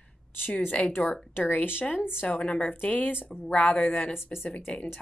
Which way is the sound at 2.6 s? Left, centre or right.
Left.